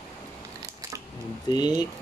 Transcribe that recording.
Nanti.